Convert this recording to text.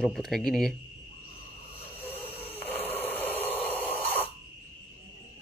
Seruput kayak gini ya.